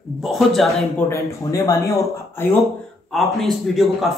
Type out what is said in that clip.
बहुत ज़्यादा इंपॉर्टेंट होने वाली है। और I hope आपने इस वीडियो को काफ़ी